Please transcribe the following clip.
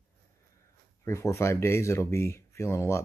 3, 4, 5 days, it'll be feeling a lot